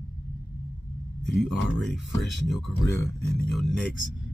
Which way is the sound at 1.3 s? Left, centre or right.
Centre.